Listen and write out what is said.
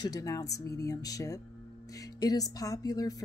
To denounce mediumship. It is popular for